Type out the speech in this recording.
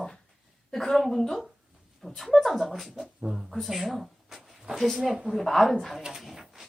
근데 그런 분도 뭐 천만장자가 지금? 그렇잖아요. 대신에 우리가 말은 잘해야 돼.